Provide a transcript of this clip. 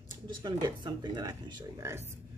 I'm just gonna get something that I can show you guys.